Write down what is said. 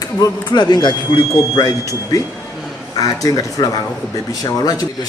Tulabye nga kuliko bride to be, ate nga tetulabangako ku baby shower. Lwaki?